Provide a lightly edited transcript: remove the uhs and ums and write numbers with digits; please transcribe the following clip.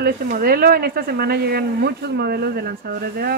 Este modelo, en esta semana llegan muchos modelos de lanzadores de agua.